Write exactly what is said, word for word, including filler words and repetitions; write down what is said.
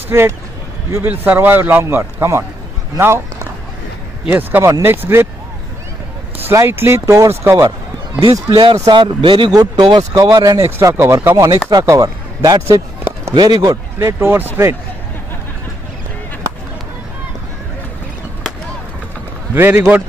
Straight, you will survive longer. Come on. Now, yes, come on. Next grip, slightly towards cover. These players are very good towards cover and extra cover. Come on, extra cover. That's it. Very good. Play towards straight. Very good.